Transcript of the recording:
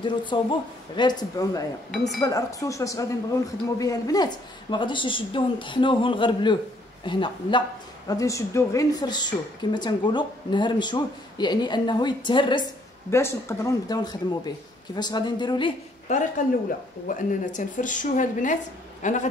ديروا تصوبوه غير تبعوا معايا. بالنسبة للعرقسوس فاش غادي نبغيو نخدموا بها البنات، ما غاديش نشدوه نطحنوه ونغربلوه هنا، لا، غادي نشدوه غير نفرشوه كما تنقولوا، نهرمشوه، يعني انه يتهرس باش نقدروا نبداو نخدموا به. كيفاش غادي نديروا ليه؟ الطريقة الأولى هو اننا تنفرشوها البنات. أنا.